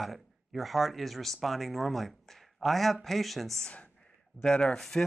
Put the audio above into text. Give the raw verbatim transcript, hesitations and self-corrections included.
it. Your heart is responding normally. I have patients that are fifty.